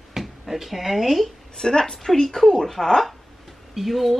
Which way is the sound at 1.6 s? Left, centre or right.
Left.